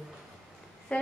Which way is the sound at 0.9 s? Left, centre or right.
Left.